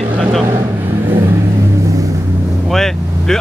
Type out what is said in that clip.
Attends. Ouais, le